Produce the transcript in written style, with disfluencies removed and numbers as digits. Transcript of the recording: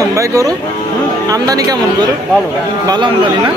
ভাই গরু আমদানি কেমন? গরু ভালো, ভালো আমদানি না?